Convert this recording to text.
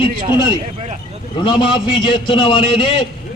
ఇచ్చుకున్నది. రుణమాఫీ చేస్తున్నాం అనేది.